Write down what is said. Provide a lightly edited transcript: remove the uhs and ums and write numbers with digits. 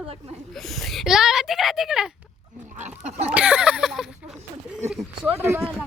लावा तिकडं तिकडं. सोड रे बाळा.